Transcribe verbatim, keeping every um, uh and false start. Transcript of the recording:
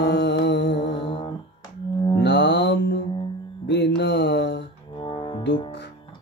नाम बिना दुख।